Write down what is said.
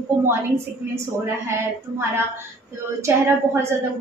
तुमको morning sickness हो रहा है, तुम्हारा चेहरा बहुत ज़्यादा।